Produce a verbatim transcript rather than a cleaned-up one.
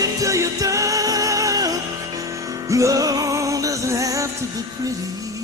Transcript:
Till you're done. Love doesn't have to be pretty.